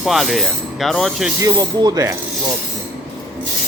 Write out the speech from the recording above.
Палює. Короче, діло буде, хлопці.